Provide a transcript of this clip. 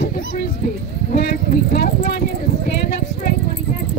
The Frisbee, where we don't want him to stand up straight when he catches.